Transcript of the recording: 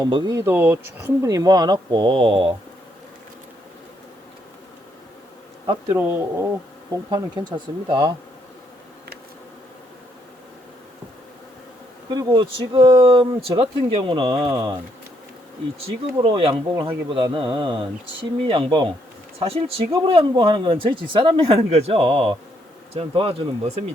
먹이도 충분히 모아놨고 앞뒤로 봉판은 괜찮습니다. 그리고 지금 저 같은 경우는 이 직업으로 양봉을 하기보다는 취미 양봉, 사실 직업으로 양봉하는 건 저희 집사람이 하는 거죠. 저는 도와주는 머슴이.